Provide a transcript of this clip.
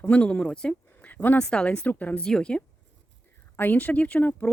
В минулому році вона стала інструктором з йоги, а інша дівчина.